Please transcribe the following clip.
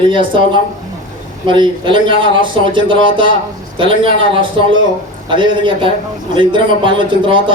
తెలియజేస్తా ఉన్నాం. మరి తెలంగాణ రాష్ట్రం వచ్చిన తర్వాత తెలంగాణ రాష్ట్రంలో అదేవిధంగా ఇందిరమ్మ పాలన వచ్చిన తర్వాత.